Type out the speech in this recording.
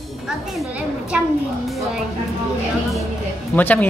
Có tiền ở đây 100.000 người. 100.000.